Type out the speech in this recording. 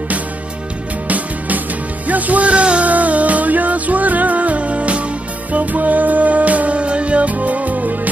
Yaswarau, yaswarau, pamaya.